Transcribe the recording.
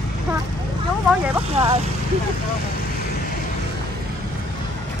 Chú bảo vệ bất ngờ.